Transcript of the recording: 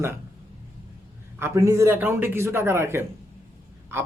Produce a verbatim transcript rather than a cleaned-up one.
না। আপনি নিজের অ্যাকাউন্টে কিছু টাকা রাখেন।